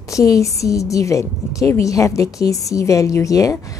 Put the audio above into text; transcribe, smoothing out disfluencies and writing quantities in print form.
Kc given. Okay, we have the Kc value here.